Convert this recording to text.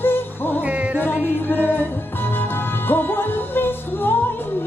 Dijo que era libre como el mismo.